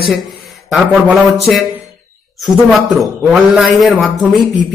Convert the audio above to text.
তারপর বলা হচ্ছে শুধুমাত্র অনলাইনের মাধ্যমেই।